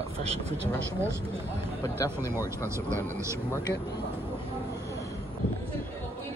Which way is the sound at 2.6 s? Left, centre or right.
Centre.